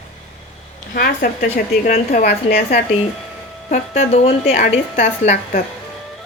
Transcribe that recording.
हा सप्तशती ग्रंथ वाचण्यासाठी फक्त 2 ते 2.5 तास लागतात.